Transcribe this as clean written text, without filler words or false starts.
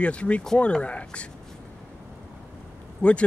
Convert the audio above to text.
A three-quarter axe, which